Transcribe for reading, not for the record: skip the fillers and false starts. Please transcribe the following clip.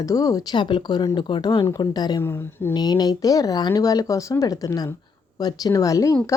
చేపల కూర వండుకోవడం అనుకుంటారేమో. నేనైతే రాని వాళ్ళ కోసం పెడుతున్నాను, వచ్చిన వాళ్ళు ఇంకా.